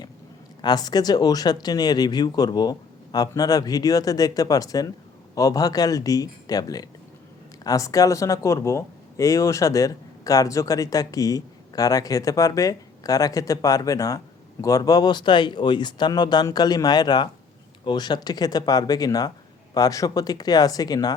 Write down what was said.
আজকে যে ঔষধটি নিয়ে রিভিউ করব, আপনারা ভিডিওতে দেখতে পারছেন ওভাক্যাল ডি ট্যাবলেট। আজকে আলোচনা করব এই ঔষধের কার্যকারিতা কী, কারা খেতে পারবে, কারা খেতে পারবে না, গর্ভাবস্থায় ও স্তন্যদানকালী মায়েরা ঔষধটি খেতে পারবে কি না, পার্শ্ব প্রতিক্রিয়া আছে কি না।